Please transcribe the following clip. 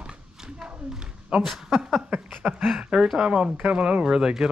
Oh, every time I'm coming over, they get